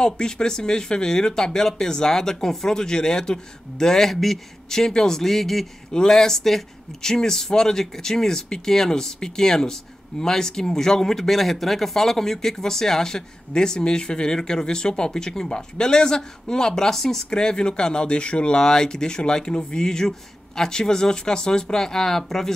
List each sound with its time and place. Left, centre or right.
0.0 s speech: centre
17.3 s speech: centre